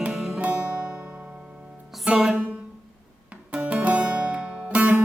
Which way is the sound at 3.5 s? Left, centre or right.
Right.